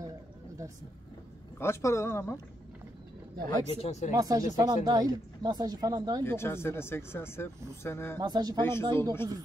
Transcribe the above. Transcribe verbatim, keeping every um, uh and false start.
Ödersin. Kaç para lan ama? Vallahi Ya hepsi geçen sene gittiğimde masajı falan dahil, seksen liraydı. Masajı falan dahil dokuz yüz Geçen sene lira. seksen ise bu sene Masajı falan beş yüz olmuştur. dahil dokuz yüz.